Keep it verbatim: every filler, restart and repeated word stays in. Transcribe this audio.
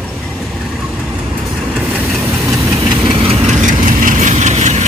(no speech)